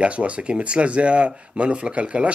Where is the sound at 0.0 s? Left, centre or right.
Right.